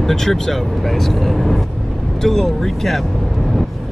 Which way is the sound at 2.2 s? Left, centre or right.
Centre.